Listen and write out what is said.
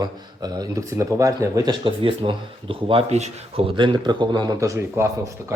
Індукційна поверхня, витяжка, звісно, духова піч, холодильник прихованого монтажу і класно, що така.